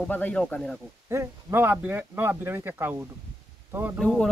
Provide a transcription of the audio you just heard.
Mombatha irokanĩra kũ? No wambire wĩke kaũndũ tondũ.